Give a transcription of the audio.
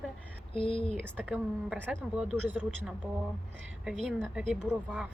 І з таким браслетом було дуже зручно, бо він вібрував.